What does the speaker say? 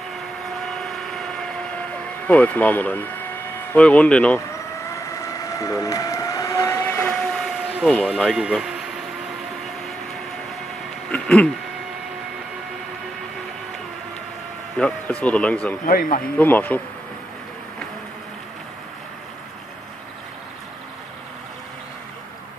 So, jetzt machen wir dann eine Runde noch. Und dann oh, mal reingucken. Ja, jetzt wird er langsam. Ja, ich mach hin. Du mach schon.